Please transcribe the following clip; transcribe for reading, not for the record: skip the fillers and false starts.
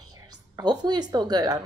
Hopefully it's still good.